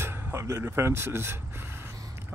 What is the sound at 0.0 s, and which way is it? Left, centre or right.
Speech, right.